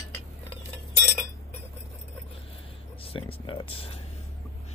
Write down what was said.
This thing's nuts.